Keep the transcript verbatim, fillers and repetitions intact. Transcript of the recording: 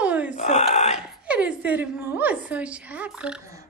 Eres hermoso, Chaco.